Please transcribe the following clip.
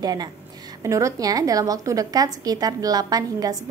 Dana. Menurutnya, dalam waktu dekat sekitar 8 hingga 10